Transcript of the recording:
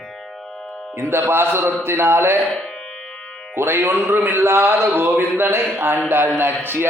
இந்த பாசுரத்தினாலே குறையொன்றுமில்லாத கோவிந்தனை ஆண்டாள் நாச்சியார்.